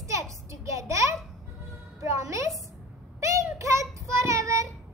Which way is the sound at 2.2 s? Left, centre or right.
Right.